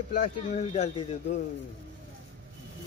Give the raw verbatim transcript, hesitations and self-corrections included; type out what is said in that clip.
Plastic में भी डालते थे दो।